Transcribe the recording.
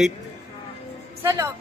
Sa loob.